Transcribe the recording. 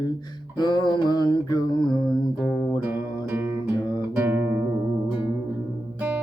너만 겪는 고난이냐고.